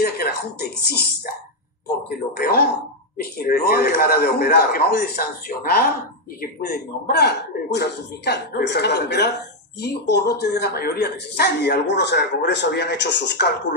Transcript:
Que la Junta exista, porque lo peor es que no dejara de operar, ¿no? que Puede sancionar y que puede nombrar jueces o fiscales, ¿no? Dejar de operar y o no tener la mayoría necesaria. Y algunos en el Congreso habían hecho sus cálculos.